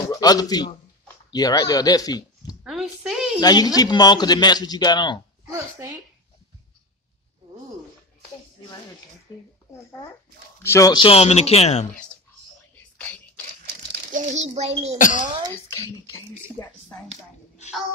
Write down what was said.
Other feet. Yeah, right there. That feet. Let me see. Now you can keep them on because it matches what you got on. Look, Stink. Ooh. You like her jacket? Uh-huh. Show them in the camera. Yeah, he brought me more. That's Katie. Katie, she got the same thing. Oh.